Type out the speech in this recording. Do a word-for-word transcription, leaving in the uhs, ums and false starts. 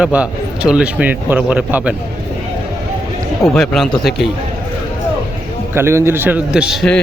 বা চল্লিশ মিনিট পরে পরে পাবেন উভয় প্রান্ত থেকেই। কালীগঞ্জ ইলিশার উদ্দেশ্যে।